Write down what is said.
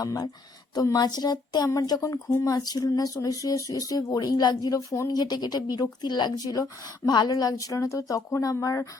আমার। তো মাঝরাতে আমার যখন ঘুম আসছিল না, শুয়ে শুয়ে শুয়ে শুয়ে বোরিং লাগছিল, ফোন ঘেটে ঘেটে বিরক্তি লাগছিল, ভালো লাগছিল না, তো তখন আমার।